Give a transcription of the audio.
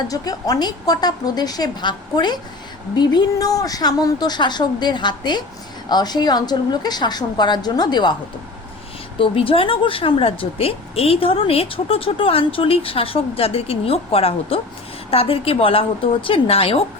সাম্রাজ্যকে অনেক কটা প্রদেশে ভাগ করে বিভিন্ন সামন্ত শাসকদের হাতে সেই অঞ্চলগুলোকে শাসন করার জন্য দেওয়া হতো। তো বিজয়নগর সাম্রাজ্যতে এই ধরনের ছোট ছোট আঞ্চলিক শাসক যাদেরকে নিয়োগ করা হতো তাদেরকে বলা হতো হচ্ছে নায়ক।